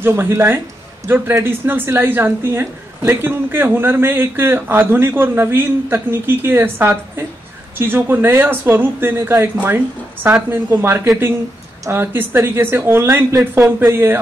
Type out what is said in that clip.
जो महिलाएं जो ट्रेडिशनल सिलाई जानती हैं, लेकिन उनके हुनर में एक आधुनिक और नवीन तकनीकी के साथ में चीज़ों को नया स्वरूप देने का एक माइंड, साथ में इनको मार्केटिंग किस तरीके से ऑनलाइन प्लेटफॉर्म पे ये।